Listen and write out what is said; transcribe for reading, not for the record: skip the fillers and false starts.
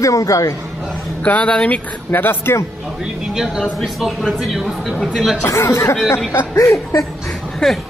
De mâncare. Că n-a dat nimic, ne-a dat schem. Am venit indian care a spus să fac curățenie, eu nu sunt curățenie la ce, nu vede nimic.